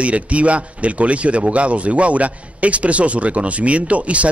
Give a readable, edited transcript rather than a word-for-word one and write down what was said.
Directiva del Colegio de Abogados de Huaura expresó su reconocimiento y